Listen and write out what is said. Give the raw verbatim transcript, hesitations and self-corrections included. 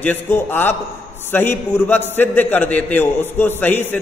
जिसको आप सही पूर्वक सिद्ध कर देते हो, उसको सही सिद्ध।